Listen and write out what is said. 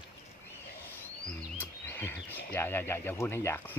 อย่าพูดให้อยาก